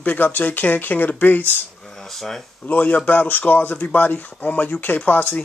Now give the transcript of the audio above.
Big up J King, King of the Beats. You know what I'm saying? Lawyer, Battle Scarz, everybody on my UK posse.